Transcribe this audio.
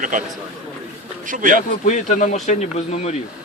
Лякатися? Що боятися? Як ви поїдете на машині без номерів?